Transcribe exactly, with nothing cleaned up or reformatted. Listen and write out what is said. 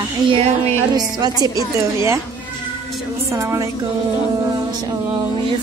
Iya, Umi. Harus wajib itu ya. Assalamualaikum. Masya Allah, Umi.